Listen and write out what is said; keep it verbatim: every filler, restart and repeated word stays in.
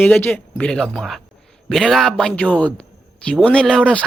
গেছে। ব্রেকআপ মারা, ব্রেকআপ বাঞ্চোদ জীবনে লেওরা।